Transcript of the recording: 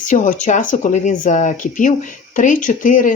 З цього часу, коли він закипів, 3-4.